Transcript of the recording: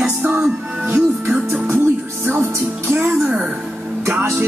Gaston, you've got to pull yourself together. Gosh.